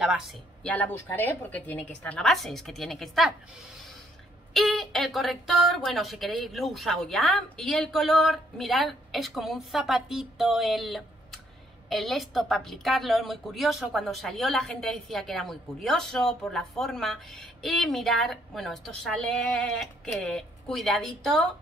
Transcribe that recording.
La base, ya la buscaré porque tiene que estar la base, es que tiene que estar. Y el corrector, bueno, si queréis lo he usado ya. Y el color, mirad, es como un zapatito el esto para aplicarlo, es muy curioso. Cuando salió la gente decía que era muy curioso por la forma. Y mirar, bueno, esto sale que cuidadito.